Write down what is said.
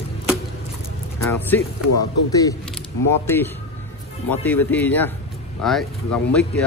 Hàng xịn của công ty Motivity nhá. Đấy, dòng mic.